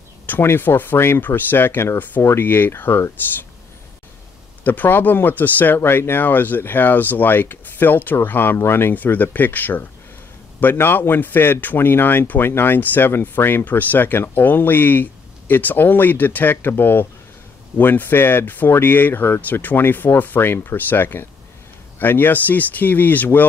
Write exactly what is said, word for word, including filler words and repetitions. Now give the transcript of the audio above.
twenty-four frame per second or forty-eight hertz. The problem with the set right now is it has like filter hum running through the picture, but not when fed twenty-nine point nine seven frame per second. Only it's only detectable when fed forty-eight hertz or twenty-four frame per second. And yes, these T Vs will